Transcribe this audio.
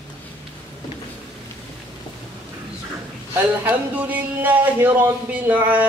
الحمد لله رب العالمين.